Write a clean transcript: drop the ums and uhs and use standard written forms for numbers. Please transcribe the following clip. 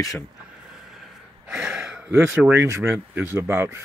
This arrangement is about